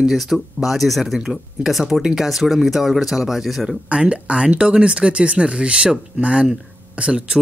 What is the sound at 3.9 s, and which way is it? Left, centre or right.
Speech, right.